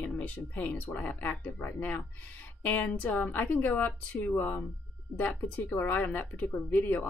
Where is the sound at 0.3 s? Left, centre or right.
Left.